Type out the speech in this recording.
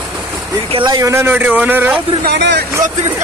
ಇದಕ್ಕೆಲ್ಲ ಇವನ ನೋಡ್ರಿ ಓನರ್.